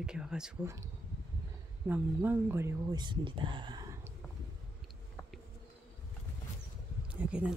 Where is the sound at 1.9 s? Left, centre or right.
Centre.